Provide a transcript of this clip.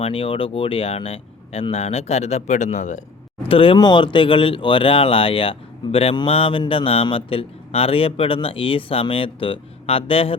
മണിയോടുകൂടിയാണ് എന്നാണ് കരുതപ്പെടുന്നത്. ത്രിമൂർത്തികളിൽ ഒരാളായ ബ്രഹ്മാവിന്റെ നാമത്തിൽ അറിയപ്പെടുന്ന ഈ സമയത്ത് അദ്ദേഹ.